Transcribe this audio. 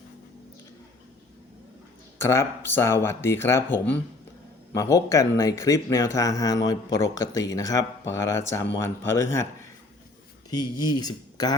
ครับสวัสดีครับผม มาพบกันในคลิปแนวทางฮานอยปกตินะครับประจำวันพฤหัส ที่